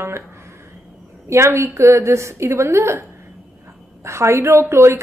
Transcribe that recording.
ஏன் வீக்கு? இது வந்து ஹைட்ரோக்ளோரிக்.